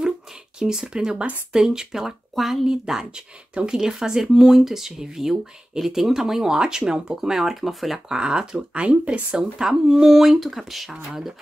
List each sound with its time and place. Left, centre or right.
0.6 s speech: centre
8.2 s speech: centre
9.4 s speech: centre